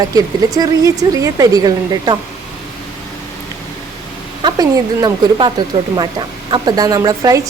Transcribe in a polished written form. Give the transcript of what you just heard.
എടുത്തില്ല, ചെറിയ ചെറിയ തരികളുണ്ട് കേട്ടോ. അപ്പം ഇനി ഇത് നമുക്കൊരു പാത്രത്തിലോട്ട് മാറ്റാം. അപ്പോൾ ഇതാ നമ്മൾ ഫ്രൈ.